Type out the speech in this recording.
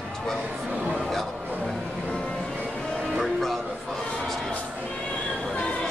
12 Gala Award winner. Very proud of Steve.